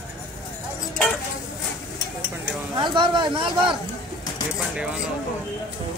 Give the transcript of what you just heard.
એ પણ લેવાનો. માલ ભર ભાઈ, માલ ભર. એ પણ લેવાનો હતો.